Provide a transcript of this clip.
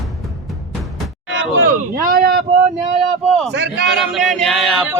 ન્યાય આપો, ન્યાય આપો. સરકાર, અમને ન્યાય આપો.